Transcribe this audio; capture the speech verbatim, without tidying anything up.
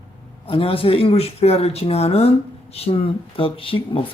안녕하세요. English Prayer를 진행하는 신덕식 목사.